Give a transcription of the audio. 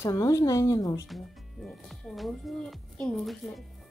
Все нужное и ненужное. Нет, все нужное и нужное.